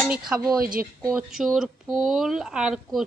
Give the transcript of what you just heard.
আমি খাবো ওই যে কচুর ফুল আর।